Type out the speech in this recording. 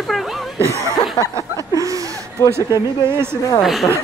Pra mim. Poxa, que amigo é esse, né, Rafa?